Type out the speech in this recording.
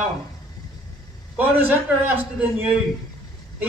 God is interested in you. He